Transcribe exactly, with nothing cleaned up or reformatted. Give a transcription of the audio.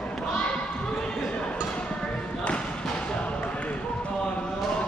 Oh no.